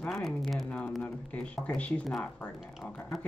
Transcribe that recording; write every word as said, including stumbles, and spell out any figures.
I didn't even get no notification. Okay, she's not pregnant. Okay. Okay.